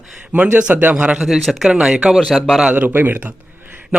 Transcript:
म्हणजे सध्या महाराष्ट्रातील शेतकऱ्यांना एका वर्षात 12,000 रुपये मिळतात.